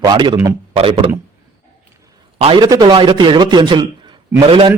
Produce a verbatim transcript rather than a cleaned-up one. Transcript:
പാടിയതെന്നും പറയപ്പെടുന്നു. ആയിരത്തി തൊള്ളായിരത്തി എഴുപത്തിയഞ്ചിൽ മെറിലാൻഡ്.